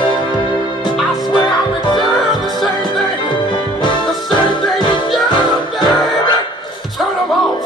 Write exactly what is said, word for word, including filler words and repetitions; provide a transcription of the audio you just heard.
I swear I would do the same thing, the same thing to you, baby. Turn them off.